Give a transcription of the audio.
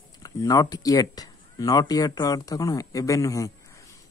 Not yet. Not yet ଅର୍ଥ କ'ଣ? ଏବେ ନୁହେଁ।